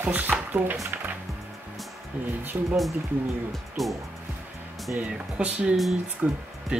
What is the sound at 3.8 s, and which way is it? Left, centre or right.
Speech, centre.